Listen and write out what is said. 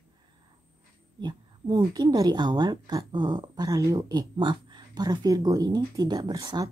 Ya, mungkin dari awal para Leo, maaf, para Virgo ini tidak bersatu.